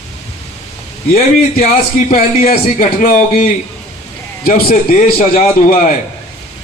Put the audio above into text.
यह भी इतिहास की पहली ऐसी घटना होगी जब से देश आजाद हुआ है।